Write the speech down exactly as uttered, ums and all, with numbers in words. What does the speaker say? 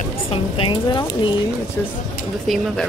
Some things I don't need, which is the theme of everything.